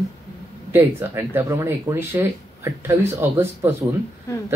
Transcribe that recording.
द्यायचा. आणि त्याप्रमाणे 1928 ऑगस्ट पासून.